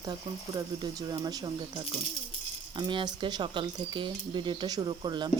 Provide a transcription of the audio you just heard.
থাকুন, পুরো ভিডিও জুড়ে আমার সঙ্গে থাকুন। আমি আজকে সকাল থেকে ভিডিওটা শুরু করলাম।